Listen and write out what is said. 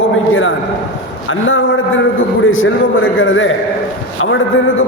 கோபிக்கிறான். அல்லாஹ்விடத்தில் இருக்கக்கூடிய செல்வம் இருக்கிறதே, அவனிடத்தில்.